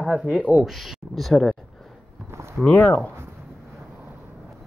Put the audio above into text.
I have here, oh just heard a meow.